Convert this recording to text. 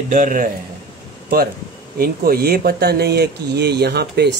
डर रहे हैं, पर इनको ये पता नहीं है कि ये यहाँ पे।